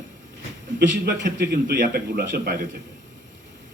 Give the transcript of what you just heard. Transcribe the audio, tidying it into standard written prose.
বেশিরভাগ ক্ষেত্রে কিন্তু এই অ্যাটাকগুলো আসে বাইরে থেকে।